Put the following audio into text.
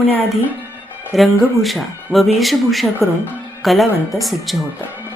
होण्याआधी रंगभूषा व वेशभूषा करून कलावंत सज्ज होतात.